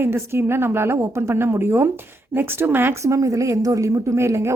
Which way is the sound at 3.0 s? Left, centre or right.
Right.